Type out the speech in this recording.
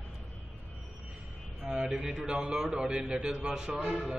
And you need to download Odin latest version.